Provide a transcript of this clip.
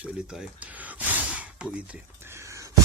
Все літає в повітрі.